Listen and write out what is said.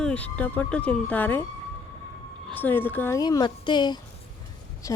ಇಷ್ಟಪಟ್ಟು ತಿಂತಾರೆ. ಸೊ ಇದಕ್ಕಾಗಿ ಮತ್ತೆ.